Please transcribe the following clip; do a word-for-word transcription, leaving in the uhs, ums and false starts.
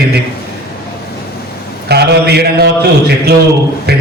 కాలువలు తీయడం కావచ్చు, చెట్లు.